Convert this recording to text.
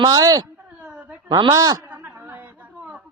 मामा।